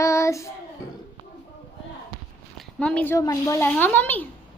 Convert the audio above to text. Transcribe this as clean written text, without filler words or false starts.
Mummy જો મને બોલાવે. હા મમ્મી.